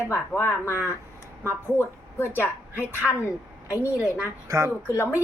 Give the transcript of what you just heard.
แบบว่ามาพูดเพื่อจะให้ท่านไอ้นี่เลยนะ ครับ คือเราไม่